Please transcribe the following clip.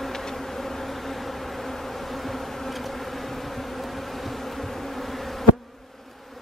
(no speech)